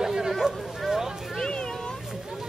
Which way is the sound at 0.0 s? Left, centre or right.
Centre.